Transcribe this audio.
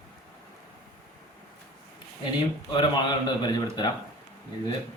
ഇനിയും ഓരോ മാങ്ങകളുണ്ട്, പരിചയപ്പെടുത്തരാം. ഇത്.